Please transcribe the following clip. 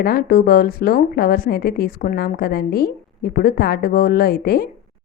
ఇక్కడ 2 బౌల్స్లో ఫ్లవర్స్ని అయితే తీసుకున్నాం కదండి. ఇప్పుడు థర్డ్ బౌల్లో అయితే.